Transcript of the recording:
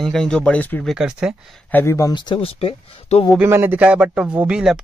कहीं कहीं जो बड़े स्पीड ब्रेकर्स थे, हैवी बम्प्स थे उस पर, तो वो भी मैंने दिखाया, बट वो भी।